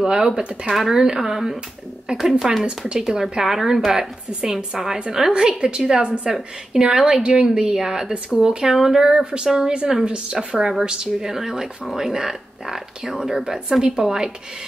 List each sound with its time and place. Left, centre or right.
0.0 s a woman's voice: centre